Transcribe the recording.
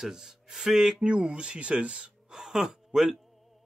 Fake news, he says. Well,